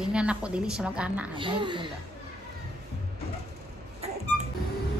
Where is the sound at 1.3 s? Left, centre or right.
Centre.